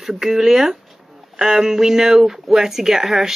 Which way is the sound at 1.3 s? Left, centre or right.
Centre.